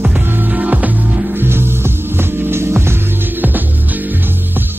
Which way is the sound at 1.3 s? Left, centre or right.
Right.